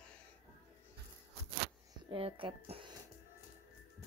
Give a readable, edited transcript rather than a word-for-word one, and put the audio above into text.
Okay.